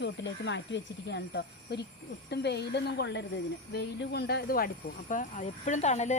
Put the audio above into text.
ചോട്ടിലേക്ക് മാറ്റി വെച്ചിരിക്കുകയാണ് കേട്ടോ. ഒട്ടും വെയിലൊന്നും കൊള്ളരുത് ഇതിന്. വെയിൽ കൊണ്ട് ഇത് വാടിപ്പോവും. അപ്പോൾ എപ്പോഴും തണൽ.